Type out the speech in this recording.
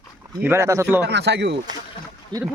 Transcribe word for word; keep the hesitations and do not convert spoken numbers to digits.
এইবাৰ এটা শ্বট ল। নাচাই।